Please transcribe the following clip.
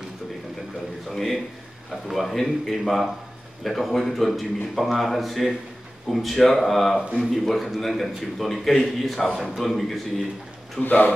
Tete kan kal ve cang i atu ah hin keimah le ka hawi ka ṭuan ṭimi hi panga kan si. Kum chiar kum hnih voi khat nan kan thim tawn i kei hi sau cem ṭuanmi ka si i 2000.